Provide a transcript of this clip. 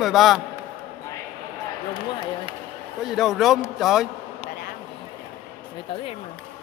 13. Run quá thầy ơi. Có gì đâu run trời. Đệ tử em mà.